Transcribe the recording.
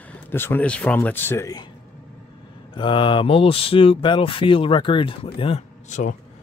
This one is from, let's see, Mobile Suit Battlefield Record. Yeah, so.